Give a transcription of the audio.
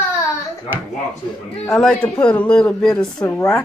I can walk to it if I need I like to put a little bit of sriracha.